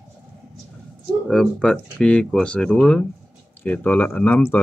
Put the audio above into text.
4P kuasa 2. Okey, tolak 6 tolak.